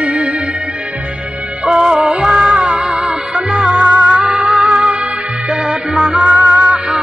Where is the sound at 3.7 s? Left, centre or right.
Right.